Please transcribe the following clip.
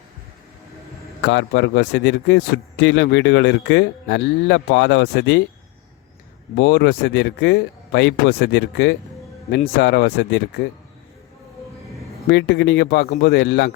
Car park வசதி இருக்குது. சுற்றிலும் வீடுகள் இருக்குது. நல்ல பாதை வசதி, போர் வசதி இருக்குது, பைப் வசதி இருக்குது, மின்சார வசதி இருக்குது. வீட்டுக்கு நீங்கள் பார்க்கும்போது எல்லாம்.